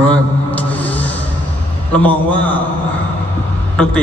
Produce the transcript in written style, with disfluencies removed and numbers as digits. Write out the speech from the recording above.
ว่า เรามองว่า ดนตรี